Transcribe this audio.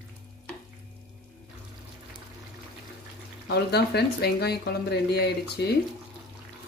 அவ்வளோதான் ஃப்ரெண்ட்ஸ், வெங்காயம் குழம்பு ரெடி ஆயிடுச்சு.